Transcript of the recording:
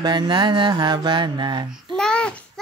Banana Havana. Na.